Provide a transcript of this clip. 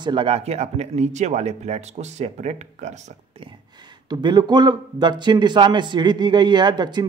से लगा के अपने नीचे वाले फ्लैट्स को सेपरेट कर सकते हैं। तो बिल्कुल दक्षिण दिशा में सीढ़ी दी गई है, दक्षिण।